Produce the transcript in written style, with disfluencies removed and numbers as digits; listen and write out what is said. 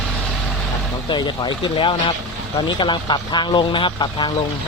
ครับน้องเตยจะถอยขึ้นแล้วนะครับ ตอนนี้กำลังปรับทางลงนะครับ ปรับทางลง